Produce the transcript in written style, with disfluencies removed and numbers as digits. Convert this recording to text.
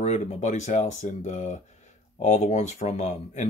Road at my buddy's house, and all the ones from